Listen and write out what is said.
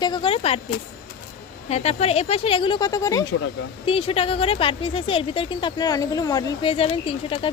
টাকা করে per piece. হ্যাঁ, তারপরে এপাশের এগুলো কত করে? 300 টাকা। 300 টাকা করে পার পিস আছে। এর ভিতর কিন্তু আপনারা অনেকগুলো মডেল পেয়ে যাবেন 300 টাকার।